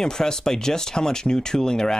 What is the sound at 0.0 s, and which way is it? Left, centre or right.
Speech, centre.